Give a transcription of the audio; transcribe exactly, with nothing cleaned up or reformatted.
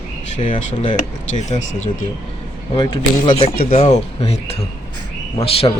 সে আসলে চাইতে আছে যদিও। বাবা একটু ডিমগুলো দেখতে দাও। এই তো মাশাআল্লাহ।